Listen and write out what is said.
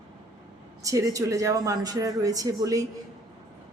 ছেড়ে চলে যাওয়া মানুষেরা রয়েছে বলেই।